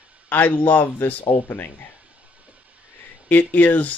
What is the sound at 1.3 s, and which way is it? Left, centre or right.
Speech, left.